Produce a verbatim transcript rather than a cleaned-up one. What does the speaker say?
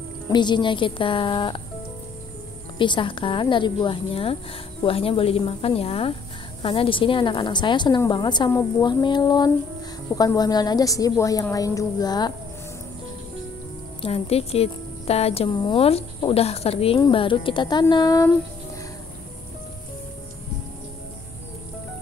Bijinya kita pisahkan dari buahnya. Buahnya boleh dimakan ya. Karena di sini anak-anak saya senang banget sama buah melon. Bukan buah melon aja sih, buah yang lain juga. Nanti kita jemur, udah kering baru kita tanam.